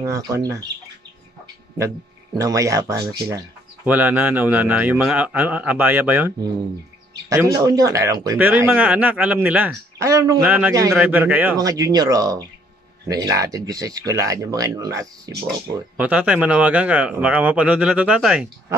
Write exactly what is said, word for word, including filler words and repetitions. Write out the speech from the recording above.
Mga kon na. Nag, namayapa na sila. Wala na, nauna na. Yung mga a- a- abaya ba yon? Hmm. Yung- Taga La Union, alam ko yung bahay Pero yung mga nila. anak, alam nila. Na Alam nung anak niya, naging driver kayo. yung Mga junior, oh. Na hinatid ko sa eskwelahan yung mga nung nasa Cebu ako. O tatay, manawagan ka. Baka mapanood nila to, tatay.